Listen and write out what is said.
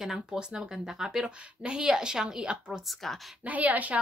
Ka ng post na maganda ka, pero nahiya siyang i-approach ka. Nahiya siyang